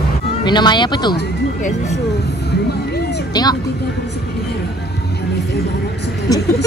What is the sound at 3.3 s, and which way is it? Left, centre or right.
Speech, centre.